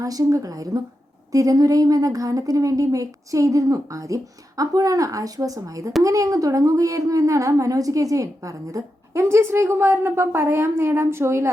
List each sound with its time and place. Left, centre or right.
0.0 s a woman's voice: right